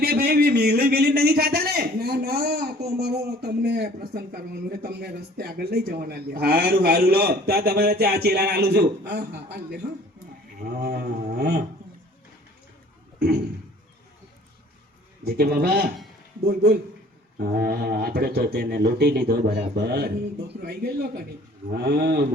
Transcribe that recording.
બે ભાઈ મેલી મેલી નથી ખાતા ને? ના ના, આ તો અમારો તમને પ્રસન્ન કરવાનું છે, તમને રસ્તે આગળ લઈ જવાના લ્યા. હારું હારું, લો તો આ તમારે ચા ચેલા આલું છું. હા હા, હાલ લે, હા. હા, જીકે બાબા. બોલ બોલ. હા, આપણે તો તેને લૂંટી લીધો બરાબર. બકરો આવી ગયેલો કે નહીં? હા.